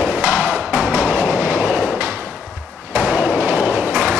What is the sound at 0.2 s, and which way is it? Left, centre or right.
Wood block, right.